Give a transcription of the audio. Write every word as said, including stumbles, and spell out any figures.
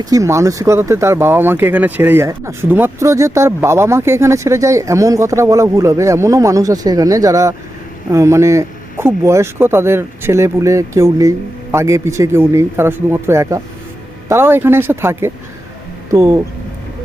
কি মানসিকতাতে তার বাবা মাকে এখানে ছেড়ে যায় না, শুধুমাত্র যে তার বাবা মাকে এখানে ছেড়ে যায় এমন কথাটা বলা ভুল হবে। এমনও মানুষ আছে এখানে যারা আহ, মানে খুব বয়স্ক, তাদের ছেলে পুলে কেউ নেই, আগে পিছে কেউ নেই, তারা শুধুমাত্র একা, তারাও এখানে এসে থাকে। তো।